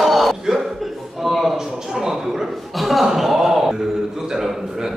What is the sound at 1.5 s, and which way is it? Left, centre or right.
Chuckle, centre.